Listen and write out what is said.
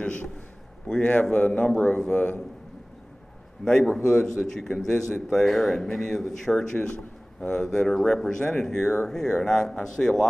We have a number of neighborhoods that you can visit there, and many of the churches that are represented here are here. And I see a lot.